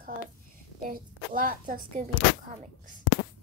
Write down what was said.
Because there's lots of Scooby-Doo comics.